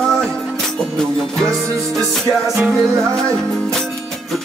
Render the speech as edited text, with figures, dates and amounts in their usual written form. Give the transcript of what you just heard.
A million blessings disguised in their life.